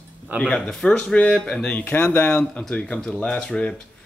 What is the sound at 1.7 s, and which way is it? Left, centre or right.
Speech, left.